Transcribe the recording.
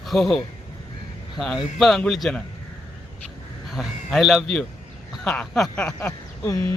ஓ, இப்போ தான் குளிச்சேன் நான். I love you.